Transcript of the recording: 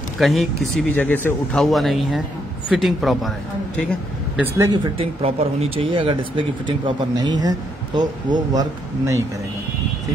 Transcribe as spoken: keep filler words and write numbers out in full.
कहीं किसी भी जगह से उठा हुआ नहीं है, फिटिंग प्रॉपर है, ठीक है। डिस्प्ले की फिटिंग प्रॉपर होनी चाहिए, अगर डिस्प्ले की फिटिंग प्रॉपर नहीं है तो वो वर्क नहीं करेगा, ठीक।